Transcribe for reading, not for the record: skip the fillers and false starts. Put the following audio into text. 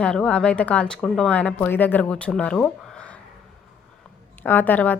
అవైతే కాల్చుకుంటూ ఆయన పొయ్యి దగ్గర కూర్చున్నారు. ఆ తర్వాత.